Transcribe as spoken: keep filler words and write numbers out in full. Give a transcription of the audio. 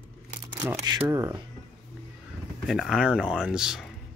Not sure. And iron-ons.